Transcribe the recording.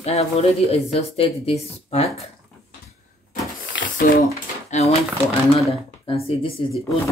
I have already exhausted this pack, so I went for another. You can see this is the old.